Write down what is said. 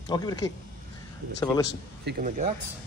I'll give it a kick. Let's have a listen. Kick in the guts.